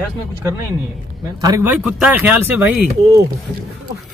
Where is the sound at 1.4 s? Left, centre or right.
Centre.